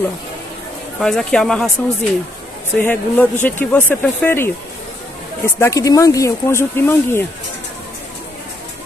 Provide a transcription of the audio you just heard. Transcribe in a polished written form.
Faz aqui a amarraçãozinha. Você regula do jeito que você preferir. Esse daqui de manguinha, o conjunto de manguinha.